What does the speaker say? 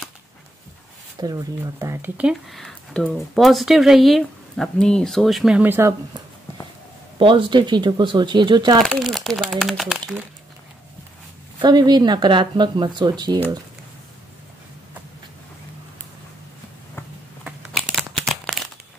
ज़रूरी होता है, ठीक है। तो पॉजिटिव रहिए, अपनी सोच में हमेशा पॉजिटिव चीज़ों को सोचिए, जो चाहते हैं उसके बारे में सोचिए, कभी भी नकारात्मक मत सोचिए।